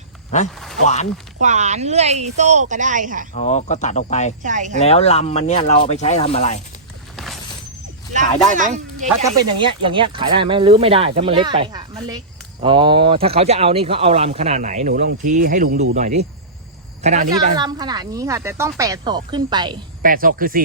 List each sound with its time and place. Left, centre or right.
0.3 s speech: left
1.4 s speech: right
3.3 s speech: left
4.4 s speech: right
4.9 s speech: left
7.2 s a sound: centre
8.5 s speech: right
9.2 s speech: centre
17.3 s speech: centre
20.0 s speech: right